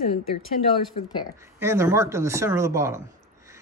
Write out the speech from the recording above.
And they're $10 for the pair. And they're marked on the center of the bottom.